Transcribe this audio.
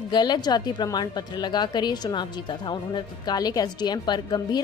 गलत जाति प्रमाण पत्र लगाकर ये चुनाव जीता था। उन्होंने तत्कालिक एसडीएम पर गंभीर